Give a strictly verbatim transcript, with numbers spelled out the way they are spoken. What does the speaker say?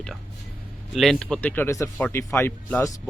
এটা লেন্থ প্রত্যেকটা ড্রেসের forty five plus.